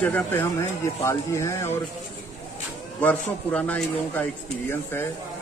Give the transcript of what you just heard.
जगह पे हम हैं, ये पाल जी हैं और वर्षों पुराना इन लोगों का एक्सपीरियंस है।